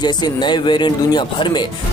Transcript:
जैसे नए वेरिएंट दुनिया भर में।